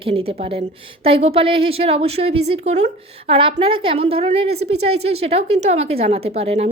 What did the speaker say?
নিতে পারেন। তাই গোপালের হেসেল অবশ্যই ভিজিট করুন। আর আপনারা কেমন ধরনের রেসিপি চাইছেন সেটাও কিন্তু আমাকে জানাতে পারেন। আমি।